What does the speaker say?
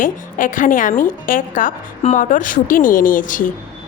এখানে আমি 1 কাপ মটরশুঁটি নিয়ে নিয়েছি।